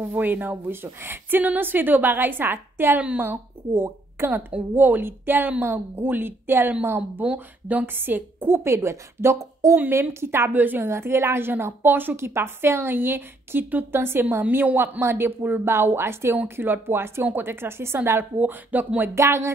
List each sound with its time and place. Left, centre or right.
0.0 s a woman's voice: right
3.0 s a woman's voice: centre
3.3 s a woman's voice: right
9.8 s a woman's voice: right
18.4 s a woman's voice: right
19.1 s speech: right